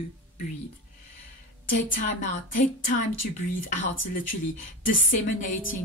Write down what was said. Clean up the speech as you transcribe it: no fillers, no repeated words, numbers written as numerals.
Breathe. Take time out. Take time to breathe out, literally disseminating.